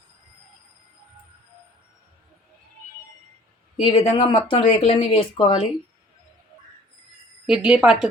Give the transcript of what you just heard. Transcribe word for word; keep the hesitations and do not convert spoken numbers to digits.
ఈ విధంగా మొత్తం రేకులన్నీ వేసుకోవాలి. ఇడ్లీ పాత్ర.